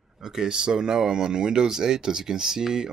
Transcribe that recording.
Okay, so now I'm on Windows 8, as you can see.